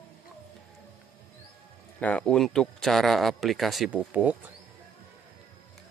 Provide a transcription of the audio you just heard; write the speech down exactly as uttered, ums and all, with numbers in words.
Nah, untuk cara aplikasi pupuk,